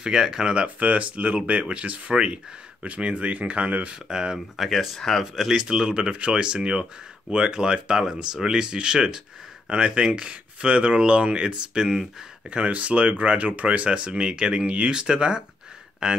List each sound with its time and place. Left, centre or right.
0.0 s speech: centre
0.6 s speech: right
3.9 s speech: centre
4.6 s speech: centre
5.2 s speech: centre
6.1 s speech: right
13.9 s speech: right